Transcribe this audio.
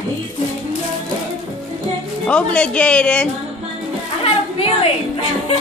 Open it, Jaden. I had a feeling.